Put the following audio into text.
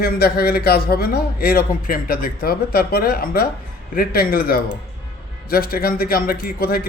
Frame দেখা গেলে কাজ হবে না, এইরকম ফ্রেমটা দেখতে হবে। তারপরে আমরা রেক্ট্যাঙ্গেলে যাব। জাস্ট এখান থেকে আমরা কি কোথায়।